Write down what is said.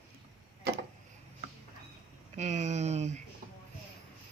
อืม